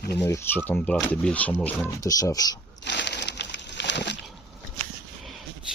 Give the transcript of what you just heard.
Думаю, якщо там брати більше, можна дешевше. От.